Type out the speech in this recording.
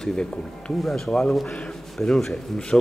De culturas o algo, pero nun sé,